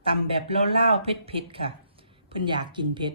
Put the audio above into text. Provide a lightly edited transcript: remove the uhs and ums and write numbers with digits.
ตำแบบลาวๆ เผ็ดๆ ค่ะ เพิ่นอยากกินเผ็ด